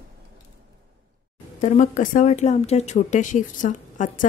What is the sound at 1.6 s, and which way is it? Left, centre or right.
A woman's voice, left.